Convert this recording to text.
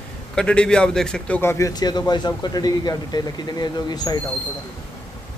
कटड़ी भी आप देख सकते हो काफ़ी अच्छी है। तो भाई साहब कटड़ी की क्या डिटेल है, कितनी एज होगी? साइड आओ थोड़ा।